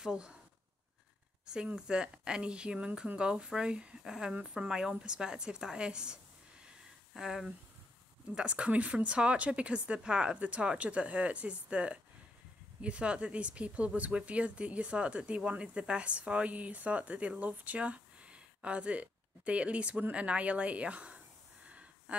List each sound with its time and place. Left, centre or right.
0.0 s speech: centre
1.4 s a sound: centre
1.8 s a woman's voice: centre
7.2 s a woman's voice: centre
8.4 s speech: right